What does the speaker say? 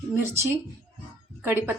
मिरची, कढीपत्ता.